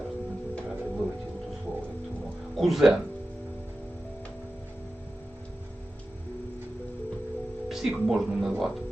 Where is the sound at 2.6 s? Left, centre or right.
Centre.